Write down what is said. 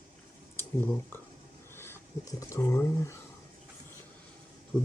Блок детектування. Тут.